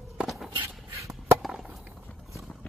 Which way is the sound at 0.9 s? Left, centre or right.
Right.